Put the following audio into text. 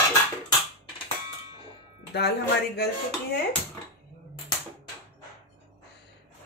दाल हमारी गल चुकी है।